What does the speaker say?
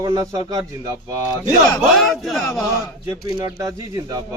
জগন্নাথ সরকার জিন্দাবাদ। জিন্দাবাদ, জিন্দাবাদ। জেপি নাড্ডা জি জিন্দাবাদ।